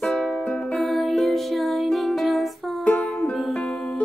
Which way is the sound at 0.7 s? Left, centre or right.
Centre.